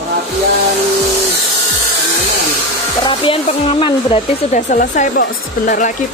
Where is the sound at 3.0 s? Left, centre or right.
Left.